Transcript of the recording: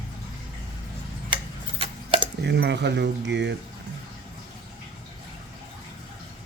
Ayan mga kalugit.